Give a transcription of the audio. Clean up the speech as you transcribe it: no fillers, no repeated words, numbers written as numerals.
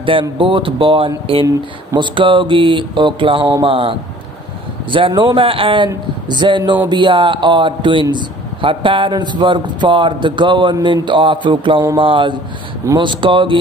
Them both born in Muskogee, Oklahoma. Xanoma and Zenobia are twins. Her parents worked for the government of Oklahoma's Muskogee.